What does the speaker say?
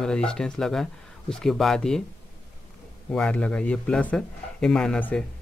Resistance लगा है, उसके बाद ये वायर लगा है, ये प्लस है, ये माइनस है।